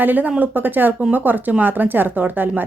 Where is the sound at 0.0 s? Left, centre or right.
Right.